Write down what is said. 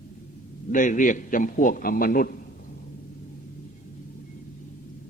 ได้เรียกจำพวกอมนุษย์